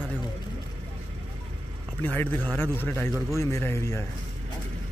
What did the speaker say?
देखो अपनी हाइट दिखा रहा है दूसरे टाइगर को, ये मेरा एरिया है।